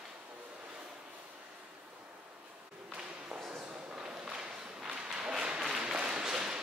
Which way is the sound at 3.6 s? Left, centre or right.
Centre.